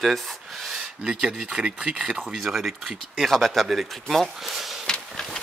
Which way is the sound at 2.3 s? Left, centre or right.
Centre.